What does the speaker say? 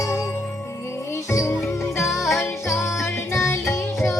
সুন্দর স্বর্ণালী।